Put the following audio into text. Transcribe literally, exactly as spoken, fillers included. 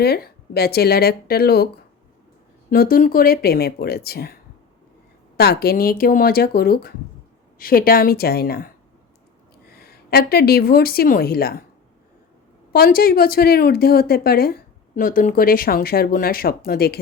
Bachelor একটা লোক নতুন করে প্রেমে পড়েছে, তাকে নিয়ে কেউ মজা করুক সেটা আমি চাই না। একটা ডিভোর্সি মহিলা, পঞ্চাশ বছরের ঊর্ধ্বে হতে পারে, নতুন করে সংসার বোনার স্বপ্ন দেখে।